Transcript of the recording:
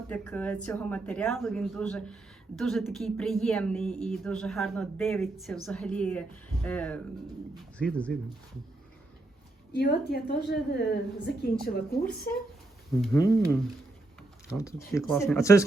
Цього матеріалу він дуже, дуже такий приємний і дуже гарно дивиться взагалі. Згідно, згідно. І от я теж закінчила курси. Угу. Тут такі класні. А це